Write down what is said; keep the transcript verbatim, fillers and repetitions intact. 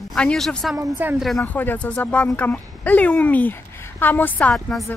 Они же в самом центре находятся, за банком Леуми. Амосат называется.